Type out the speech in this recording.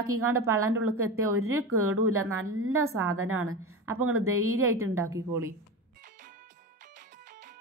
ഉണ്ടാക്കിക്കാണ്ട് പള്ളന്റെ ഉള്ളിലേക്ക് എത്തിയ ഒരു കേടുമില്ല, നല്ല സാധനമാണ്. അപ്പോൾ നിങ്ങൾ ധൈര്യമായിട്ട് ഉണ്ടാക്കിക്കോളി.